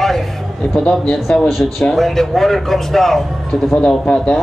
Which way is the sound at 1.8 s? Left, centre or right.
Centre.